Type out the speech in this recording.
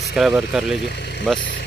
Subscriber કરી લેજો બસ.